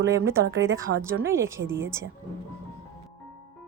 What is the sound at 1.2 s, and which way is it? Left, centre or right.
Speech, centre.